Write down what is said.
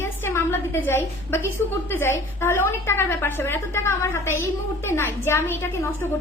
এগেনস্টে মামলা দিতে যাই বা কিছু করতে যাই, তাহলে অনেক টাকার ব্যাপার স্যাপার। এত টাকা আমার হাতে এই মুহূর্তে নাই যে আমি এটাকে নষ্ট করতে।